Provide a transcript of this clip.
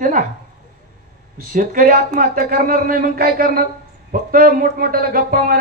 ना. शेतकरी आत्महत्या करणार नाही मग काय करणार? फक्त मोठमोठ्याला गप्पा मार.